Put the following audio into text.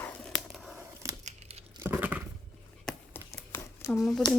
А ми будемо.